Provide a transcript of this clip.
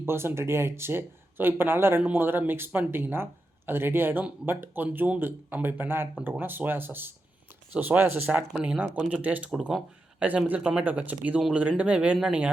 Percent ready ஆகிடுச்சு. So இப்போ நல்லா 2-3 தடவை மிக்ஸ் பண்ணிட்டீங்கன்னா அது ரெடி ஆகிடும். பட் கொஞ்சோண்டு நம்ம இப்போ என்ன ஆட் பண்ணுறோம்னா soya sauce. So soya sauce add பண்ணிங்கன்னா கொஞ்சம் டேஸ்ட் கொடுக்கும். அதே சமயத்தில் டொமேட்டோ கெச்சப், இது உங்களுக்கு ரெண்டுமே வேணும்னா நீங்கள்.